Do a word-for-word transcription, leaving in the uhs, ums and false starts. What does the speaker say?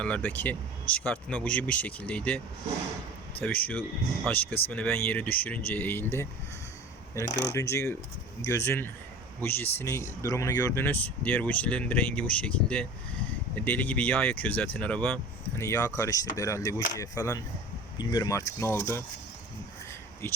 Kenarlardaki çıkarttığımda buji bu şekildeydi. Tabii şu baş kısmını ben yere düşürünce eğildi. Yani dördüncü gözün bujisini durumunu gördünüz. Diğer bujilerin rengi bu şekilde. Deli gibi yağ yakıyor zaten araba. Hani yağ karıştırdı herhalde bujiye falan. Bilmiyorum artık ne oldu.